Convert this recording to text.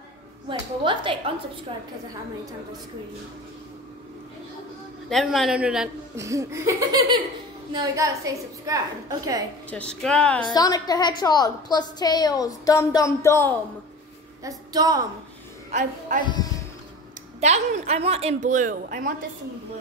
Wait, but what if they unsubscribe because of how many times I scream? Never mind, don't do that. No, you gotta say subscribe. Okay. Subscribe. Sonic the Hedgehog plus Tails. Dumb, dumb, dumb. That's dumb. That one I want in blue. I want this in blue.